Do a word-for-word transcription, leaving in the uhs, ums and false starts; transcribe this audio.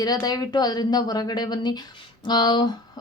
ದಯವಿಟ್ಟು ಅದರಿಂದ ಹೊರಗಡೆ ಬನ್ನಿ.